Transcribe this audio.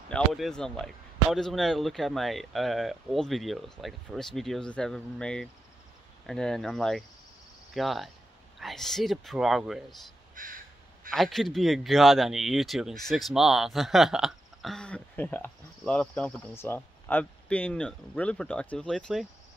Nowadays when I look at my old videos, like the first videos that I've ever made, and then I'm like, God, I see the progress. I could be a god on YouTube in 6 months. Yeah, a lot of confidence, huh? I've been really productive lately.